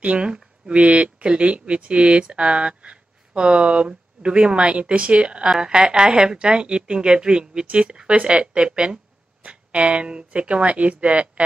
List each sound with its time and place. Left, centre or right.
0.0 s speech: centre